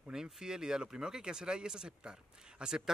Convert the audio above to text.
Una infidelidad, lo primero que hay que hacer ahí es aceptar. Aceptar.